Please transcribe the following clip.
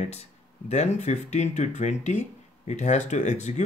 Then 15 to 20 it has to execute.